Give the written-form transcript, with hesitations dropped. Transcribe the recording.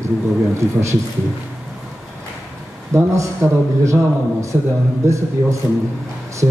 Drugovi antifašisti. Danas, kada obilježavamo 78.